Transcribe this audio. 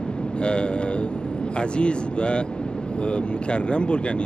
Aziz va mukarram bo'lgan.